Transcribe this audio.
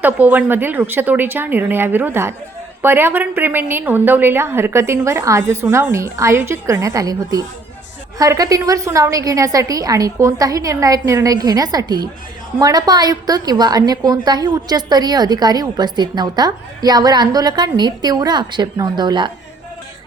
तपोवनमधील वृक्षतोडीच्या निर्णयाविरोधात पर्यावरणप्रेमींनी नोंदवलेल्या हरकतींवर आज सुनावणी आयोजित करण्यात आली होती. हरकतींवर सुनावणी घेण्यासाठी आणि कोणताही निर्णायक निर्णय घेण्यासाठी मनपा आयुक्त किंवा अन्य कोणताही उच्चस्तरीय अधिकारी उपस्थित नव्हता. यावर आंदोलकांनी तीव्र आक्षेप नोंदवला.